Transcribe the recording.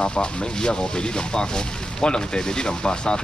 300，毋免鱼仔5块，你200块，我两块卖你200，三。